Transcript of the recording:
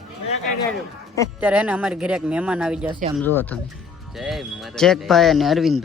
અત્યારે એને અમારી ઘરે એક મહેમાન આવી જશે, આમ જુઓ તમે, જેકભાઈ અને અરવિંદ.